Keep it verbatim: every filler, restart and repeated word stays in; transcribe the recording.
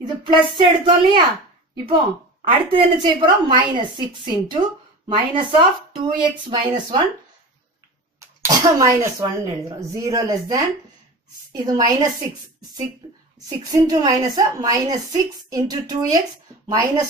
இது பிளஸ் எடுத்தோம் இல்லையா? இப்போ அடுத்தது என்ன செய்ய போறோம்? Minus six into minus of two x minus one minus one எழுதுறோம். Zero less than இது minus six six six into minus minus six into two x minus.